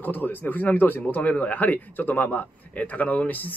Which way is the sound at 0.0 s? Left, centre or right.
Left.